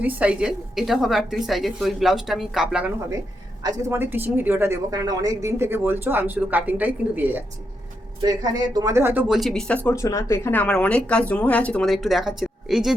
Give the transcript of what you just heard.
30 সাইজের, এটা হবে 38 সাইজের। তো এই ব্লাউজটা আমি কাপ লাগানো হবে। আজকে তোমাদের টিচিং ভিডিওটা দেবো, কেননা অনেক দিন থেকে বলছো, আমি শুধু কাটিংটাই কিন্তু দিয়ে যাচ্ছি। তো এখানে তোমাদের হয়তো বলছি বিশ্বাস করছো না, তো এখানে আমার অনেক কাজ জমা হয়ে আছে, তোমাদের একটু দেখাচ্ছি। এই যে।